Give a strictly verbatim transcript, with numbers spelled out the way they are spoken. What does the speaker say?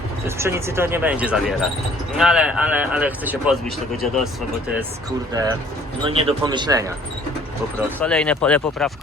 Z pszenicy to nie będzie za wiele. No ale, ale, ale chcę się pozbyć tego dziadostwa, bo to jest, kurde, no nie do pomyślenia. Po prostu. Kolejne pole poprawkowe.